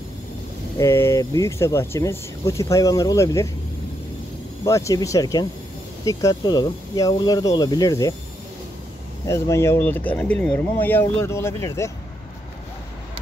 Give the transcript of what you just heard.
Büyükse bahçemiz bu tip hayvanlar olabilir. Bahçe biçerken dikkatli olalım. Yavruları da olabilirdi. Ne zaman yavruladıklarını bilmiyorum ama yavruları da olabilirdi.